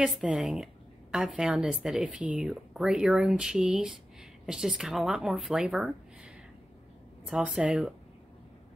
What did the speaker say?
Biggest thing I've found is that if you grate your own cheese, it's just got a lot more flavor. It's also